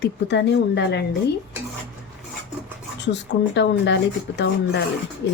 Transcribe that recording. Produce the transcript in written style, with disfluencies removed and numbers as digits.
తిప్పుతూనే ఉండాలండి, చూసుకుంటూ ఉండాలి, తిప్పుతూ ఉండాలి.